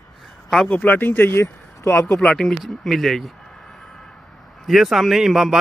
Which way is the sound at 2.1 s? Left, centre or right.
Centre.